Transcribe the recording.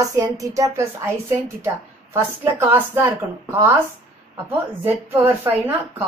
N theta plus I sin theta. ஃபர்ஸ்ட்ல cos தான் இருக்கணும். காஸ் அப்போ z power 5னா.